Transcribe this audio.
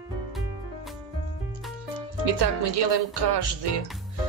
Итак, мы делаем каждый.